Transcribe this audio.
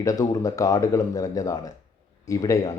ഇടതൂർന്ന കാടുകളും നിറഞ്ഞതാണ്. ഇവിടെയാണ്.